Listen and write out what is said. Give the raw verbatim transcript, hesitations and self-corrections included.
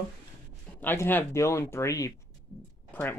I can have Dylan three D print.